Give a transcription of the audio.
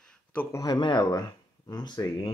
Tô com remela? Não sei, hein?